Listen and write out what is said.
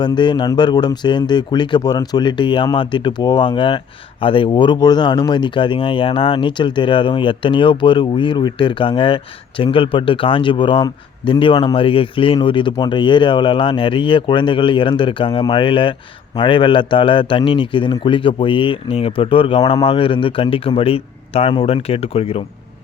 வந்து நண்பர்களுடன் சேர்ந்து குளிக்க போகிறேன்னு சொல்லிட்டு ஏமாற்றிட்டு போவாங்க. அதை ஒருபொழுதும் அனுமதிக்காதீங்க. ஏன்னா நீச்சல் தெரியாதவங்க எத்தனையோ பேர் உயிர் விட்டு இருக்காங்க. செங்கல்பட்டு, காஞ்சிபுரம், திண்டிவனம் அருகே கிளியனூர் இது போன்ற ஏரியாவிலலாம் நிறைய குழந்தைகள் இறந்துருக்காங்க. மழை வெள்ளத்தால் தண்ணி நிற்குதுன்னு குளிக்க போய். நீங்கள் பெற்றோர் கவனமாக இருந்து கண்டிக்கும்படி தாழ்மையுடன் கேட்டுக்கொள்கிறோம்.